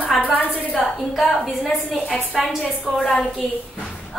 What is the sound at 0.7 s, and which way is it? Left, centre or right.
A woman's voice, centre.